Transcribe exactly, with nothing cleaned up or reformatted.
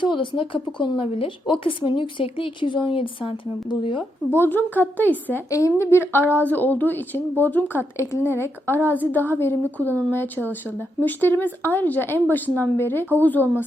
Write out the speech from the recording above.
Odasına kapı konulabilir. O kısmın yüksekliği iki yüz on yedi santimi buluyor. Bodrum katta ise eğimli bir arazi olduğu için bodrum kat eklenerek arazi daha verimli kullanılmaya çalışıldı. Müşterimiz ayrıca en başından beri havuz olması